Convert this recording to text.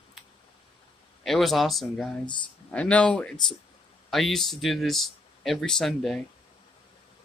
It was awesome, guys. I know I used to do this every Sunday.